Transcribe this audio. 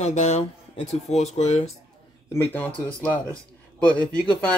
Them down into 4 squares to make them onto the sliders. But if you could find